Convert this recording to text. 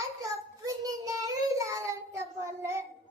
చెప్పింది నేను ఇలా చెప్పాలి.